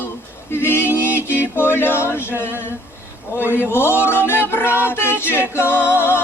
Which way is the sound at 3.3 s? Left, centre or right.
Left.